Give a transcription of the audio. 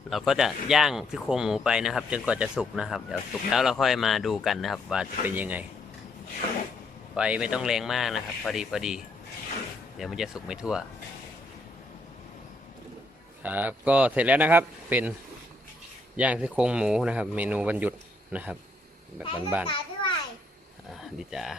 เราก็จะย่างซี่โครงหมูไปนะครับ จนกว่าจะสุกนะครับ เดี๋ยวสุกแล้วเราค่อยมาดูกันนะครับ ว่าจะเป็นยังไง ไฟไม่ต้องแรงมากนะครับ พอดีพอดี เดี๋ยวมันจะสุกไม่ทั่ว ครับก็เสร็จแล้วนะครับ เป็นย่างซี่โครงหมูนะครับ เมนูวันหยุดนะครับ แบบบ้าน ด้วย ๆดีจ้า